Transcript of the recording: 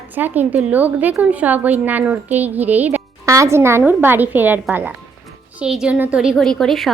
আচ্ছা, কিন্তু লোক দেখুন সব ওই নানুরকেই ঘিরেই। আজ নানুর বাড়ি ফেরার পালা, সেই জন্য তড়িঘড়ি করে।